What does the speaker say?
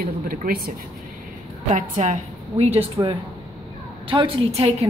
A little bit aggressive, but we just were totally taken.